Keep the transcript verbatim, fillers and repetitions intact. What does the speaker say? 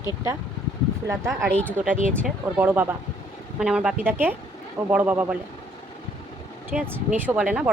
জ্যাকেটটা ফুলাতা, আর এই জুতোটা দিয়েছে ওর বড় বাবা, মানে আমার বাপিদাকে ও বড় বাবা বলে, ঠিক আছে, মেশো বলে না, বড়।